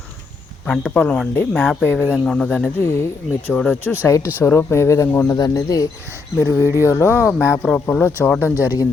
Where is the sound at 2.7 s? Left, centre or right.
Left.